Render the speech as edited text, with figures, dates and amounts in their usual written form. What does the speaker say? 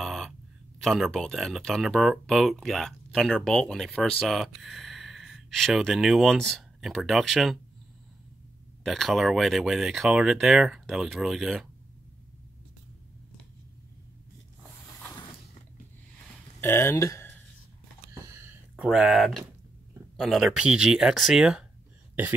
Thunderbolt, the end of Thunderbolt. Yeah, Thunderbolt, when they first showed the new ones in production. That colorway, the way they colored it there, that looked really good. And grabbed another PG Exia. If